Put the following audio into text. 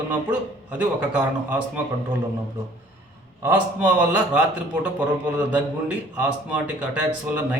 ఉన్నప్పుడు అది ఒక కారణం. ఆస్తమా కంట్రోల్లో ఉన్నప్పుడు ఆస్తమా వల్ల రాత్రిపూట పొరల పొరల దగ్గుండి ఆస్తమాటిక్ అటాక్స్ వల్ల.